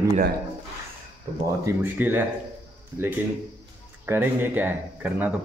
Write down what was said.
नहीं रहा है, तो बहुत ही मुश्किल है, लेकिन करेंगे क्या है, करना तो।